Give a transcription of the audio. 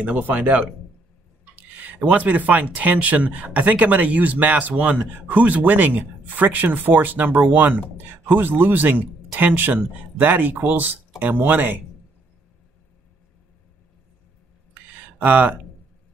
And then we'll find out. It wants me to find tension. I think I'm going to use mass 1. Who's winning? Friction force number 1. Who's losing? Tension. That equals M1A.